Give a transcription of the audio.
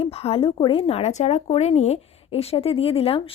ভালো করে নাড়াচাড়া করে নিয়ে এর সাথে দিয়ে দিলাম।